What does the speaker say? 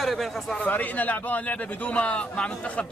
فريقنا لعبان لعبه بدوما مع منتخب.